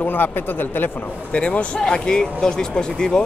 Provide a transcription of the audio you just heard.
Algunos aspectos del teléfono. Tenemos aquí dos dispositivos.